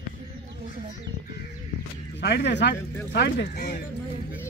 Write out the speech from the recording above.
Side they, side, side they.